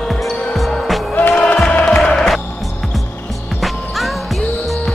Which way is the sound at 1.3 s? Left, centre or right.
Centre.